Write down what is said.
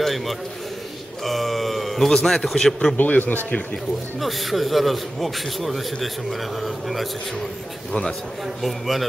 Ну, ви знаєте хоча б приблизно, скільки їх у вас? Ну, щось зараз в общій сложності десь у мене зараз 12 чоловік. 12. Бо в мене